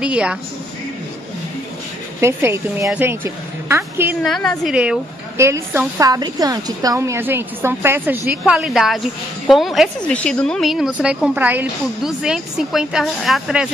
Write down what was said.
Perfeito, minha gente. Aqui na Nazireu, eles são fabricantes. Então, minha gente, são peças de qualidade. Com esses vestidos, no mínimo, você vai comprar ele por 250 a 300.